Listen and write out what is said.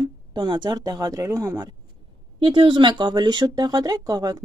տոնածառ տեղադրելու համար։ Եթե ուզում եք ավելի շուտ տեղադրեք, կարող եք։